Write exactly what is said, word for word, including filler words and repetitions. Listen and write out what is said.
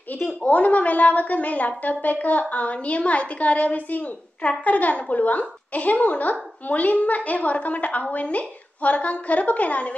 ඉතින් ඕනම වෙලාවක මේ ලැප්ටොප් එක නියම අයිතිකාරයා විසින් ට්‍රැක් කරගන්න පුළුවන්. එහෙම වුණොත් මුලින්ම ඒ හොරකමට අහුවෙන්නේ හොරකම් කරපු කෙනා නෙවෙයි.